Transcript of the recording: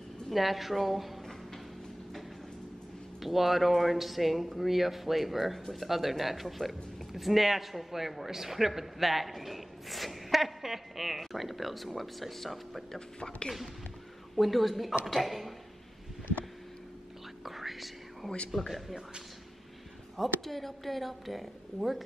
Natural blood orange sangria flavor with other natural flavor. It's natural flavors, whatever that means. Trying to build some website stuff, but the fucking Windows be updating like crazy. Always look at it, yes. Update, update, update. Work.